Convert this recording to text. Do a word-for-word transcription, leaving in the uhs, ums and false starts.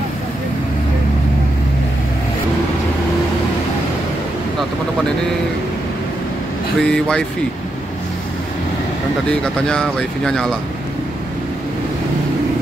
Nah teman-teman, ini free wifi. Kan tadi katanya wifi-nya nyala.